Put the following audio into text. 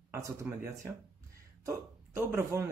A co to mediacja? To dobrowolny